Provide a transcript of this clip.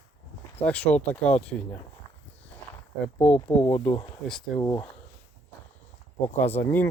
Так що така от фігня. По поводу СТО поки замінка.